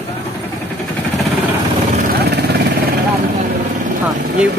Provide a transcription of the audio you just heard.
हाँ, ये।